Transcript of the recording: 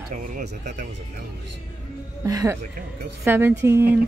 Tell what it was. I thought that was a nose. I was like, oh, ghost. 17.